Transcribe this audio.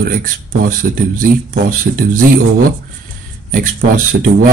X positive Z positive Z over X positive Y.